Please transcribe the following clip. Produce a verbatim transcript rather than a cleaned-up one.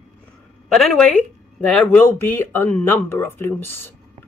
But anyway, there will be a number of blooms.